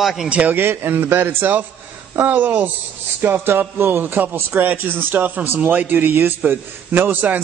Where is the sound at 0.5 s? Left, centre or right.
Right.